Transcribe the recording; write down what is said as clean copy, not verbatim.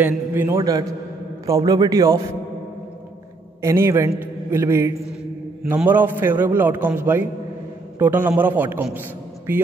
Then we know that probability of any event will be number of favorable outcomes by total number of outcomes. P.